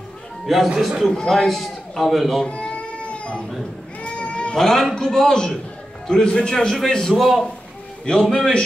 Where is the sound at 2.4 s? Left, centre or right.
Centre.